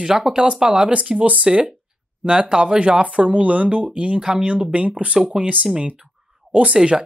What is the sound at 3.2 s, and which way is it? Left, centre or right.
Speech, right.